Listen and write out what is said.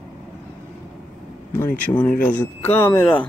Măi, ce mă enervează camera.